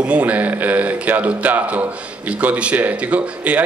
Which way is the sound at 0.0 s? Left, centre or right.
Centre.